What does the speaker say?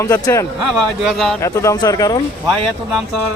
দাম যাচ্ছেন? হ্যাঁ ভাই, 2000। এত দাম চাওয়ার কারণ? ভাই, এত দাম চাওয়ার।